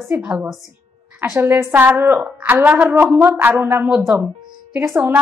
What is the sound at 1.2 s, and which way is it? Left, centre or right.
A woman's voice, right.